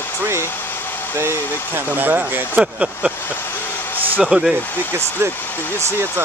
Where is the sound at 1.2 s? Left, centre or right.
Right.